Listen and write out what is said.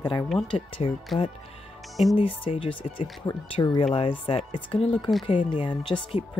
That I want it to, but in these stages it's important to realize that it's going to look okay in the end. Just keep